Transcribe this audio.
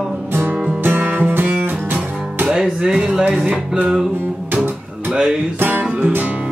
Lazy, lazy blue, lazy blue.